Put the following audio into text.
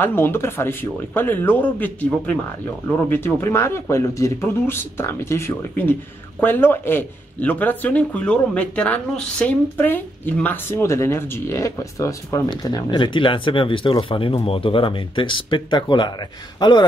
Al mondo per fare i fiori. Quello è il loro obiettivo primario. Il loro obiettivo primario è quello di riprodursi tramite i fiori. Quindi quello è l'operazione in cui loro metteranno sempre il massimo delle energie, e questo sicuramente ne è un esempio. E le tillandsie abbiamo visto che lo fanno in un modo veramente spettacolare. Allora,